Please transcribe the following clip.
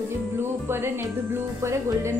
Blue ଉପରେ, navy blue ଉପରେ golden.